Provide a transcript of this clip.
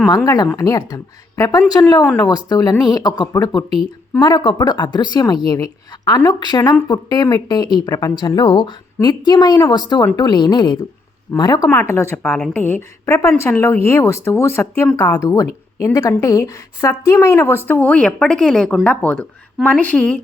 మంగళం అని అర్థం. ప్రపంచంలో ఉన్న వస్తువులన్నీ ఒకప్పుడు పుట్టి మరొకప్పుడు అదృశ్యమయ్యేవే. అనుక్షణం పుట్టే మెట్టే ఈ ప్రపంచంలో నిత్యమైన వస్తువు అంటూ లేనే లేదు. మరొక మాటలో చెప్పాలంటే ప్రపంచంలో ఏ వస్తువు సత్యం కాదు అని. ఎందుకంటే సత్యమైన వస్తువు ఎప్పటికీ లేకుండా పోదు. మనిషి.